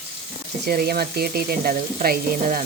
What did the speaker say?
ചെറിയ മത്തി കിട്ടിയിട്ടുണ്ട്, അത് ഫ്രൈ ചെയ്യുന്നതാണ്.